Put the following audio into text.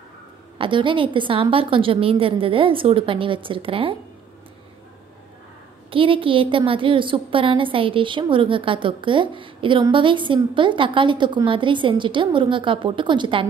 அதோட நேற்று சாம்பார் கொஞ்சம் மீந்திருந்தது, அது சூடு பண்ணி வச்சுருக்கிறேன். கீரைக்கு ஏற்ற மாதிரி ஒரு சூப்பரான சைட் டிஷ்ஷு முருங்கைக்காய் தொக்கு. இது ரொம்பவே சிம்பிள். தக்காளி தொக்கு மாதிரி செஞ்சுட்டு முருங்கைக்காய் போட்டு கொஞ்சம் தண்ணி.